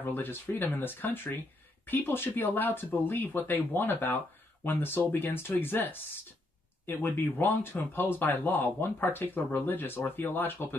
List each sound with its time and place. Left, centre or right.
0.0 s speech: left